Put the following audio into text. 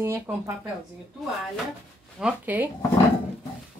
Com papelzinho toalha, ok?